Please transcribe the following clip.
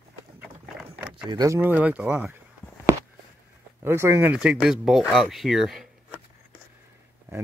See, it doesn't really like the lock. It looks like I'm going to take this bolt out here and